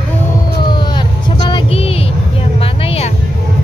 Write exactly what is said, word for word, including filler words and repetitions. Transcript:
Coba lagi, yang mana ya?